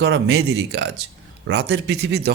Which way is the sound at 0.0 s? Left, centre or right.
Right.